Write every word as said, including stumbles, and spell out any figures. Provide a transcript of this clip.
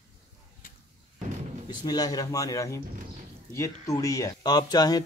बिस्मिल्लाहिर्रहमानिर्रहीम। ये तूड़ी है, आप चाहें।